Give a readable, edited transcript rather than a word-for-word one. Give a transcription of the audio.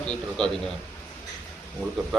கேட்டு இருக்காதீங்க. உங்களுக்கு.